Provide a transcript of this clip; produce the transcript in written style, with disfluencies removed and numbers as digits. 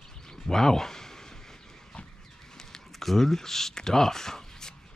Wow. Good stuff.